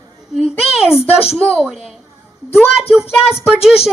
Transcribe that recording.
Mbesë dëshmore, dua t'ju flas për gjyshen.